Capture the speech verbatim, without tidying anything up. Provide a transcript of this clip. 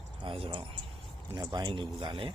အဲဆိုတော့မနက်ပိုင်းနေပူစာလည်း။